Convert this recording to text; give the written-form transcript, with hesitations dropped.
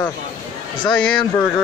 Zyan Burger.